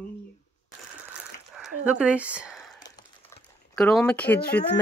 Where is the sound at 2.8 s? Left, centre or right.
Centre.